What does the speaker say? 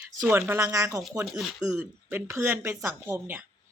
ส่วนพลังงานของคนอื่นๆ เป็นเพื่อนเป็นสังคมเนี่ย